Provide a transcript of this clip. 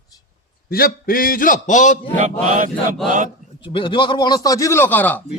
BJP জিন্দাবাদ। দিবাকর বাবু অনাস্থা জিতলো কারা?